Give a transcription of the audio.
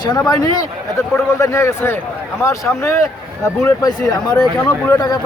সেনাবাহিনী এদের প্রোটোকলটা নিয়ে গেছে। আমার সামনে বুলেট পাইছি, আমার এখানেও বুলেট আঘাত।